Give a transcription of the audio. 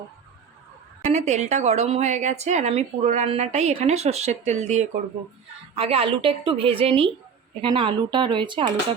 এখানে তেলটা গরম হয়ে গেছে, আর আমি পুরো রান্নাটাই এখানে সর্ষের তেল দিয়ে করব। আগে আলুটা একটু ভেজে নিই। এখানে আলুটা রয়েছে, আলুটা।